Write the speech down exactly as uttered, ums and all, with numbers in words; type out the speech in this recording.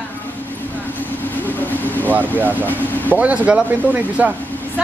Luar biasa. Pokoknya segala pintu nih bisa. Bisa.